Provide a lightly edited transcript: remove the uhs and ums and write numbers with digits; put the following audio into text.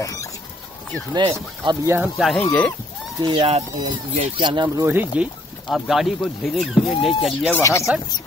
इसमें अब यह हम चाहेंगे कि आप ये क्या नाम रोहित जी, आप गाड़ी को धीरे धीरे ले चलिए वहाँ पर।